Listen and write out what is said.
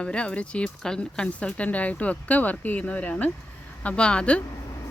അവർ chief കൺസൾട്ടൻ്റായിട്ടും ഒക്കെ work ചെയ്യുന്നവരാണ്. അപ്പോൾ അത്.